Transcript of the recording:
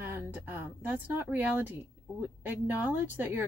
And that's not reality. Acknowledge that you're